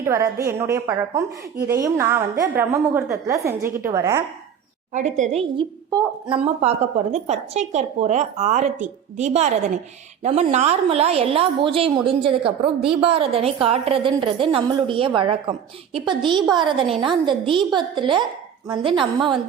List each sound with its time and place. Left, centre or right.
0.0 s a woman's voice: centre
4.9 s a woman's voice: right